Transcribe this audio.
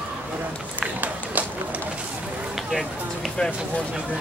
Yeah, to be fair, for one.